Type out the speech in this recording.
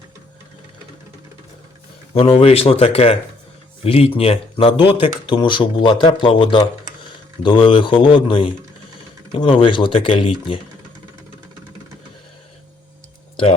Воно вийшло таке літнє на дотик, тому що була тепла вода, долили холодної, і воно вийшло таке літнє.